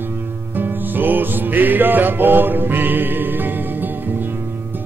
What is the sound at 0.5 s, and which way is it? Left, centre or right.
Music, right.